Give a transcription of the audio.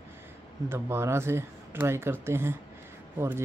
दोबारा से ट्राई करते हैं। और।